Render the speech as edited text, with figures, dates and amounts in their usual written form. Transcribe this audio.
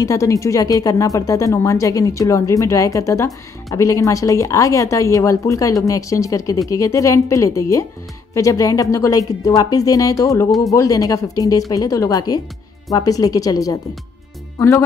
था तो नीचे जाके करना पड़ता था, नोमान जाके नीचे लॉन्ड्री में ड्राई करता था। अभी लेकिन माशाल्लाह ये आ गया था। ये वर्लपूल का लोग ने एक्सचेंज करके देके गए थे, रेंट पे लेते ये। फिर जब रेंट अपने को लाइक वापस देना है तो लोगों को बोल देने का 15 डेज़ पहले, तो लोग आके वापस लेके चले जाते हैं। उन लोगों।